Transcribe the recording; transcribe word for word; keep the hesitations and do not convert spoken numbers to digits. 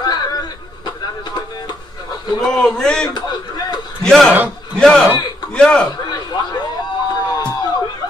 Come on, Rig. Yeah, yeah, yeah.